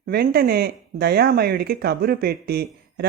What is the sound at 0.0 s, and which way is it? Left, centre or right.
Speech, right.